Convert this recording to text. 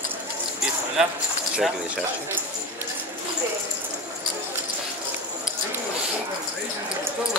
Check the.